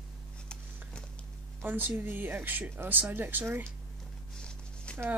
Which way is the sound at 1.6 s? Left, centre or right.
Right.